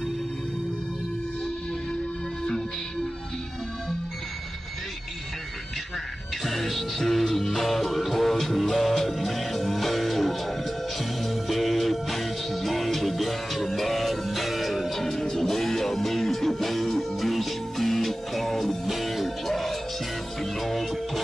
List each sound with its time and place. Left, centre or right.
6.4 s music: centre
15.2 s music: centre
15.5 s music: centre